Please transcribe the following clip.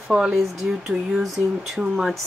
Fall is due to using too much.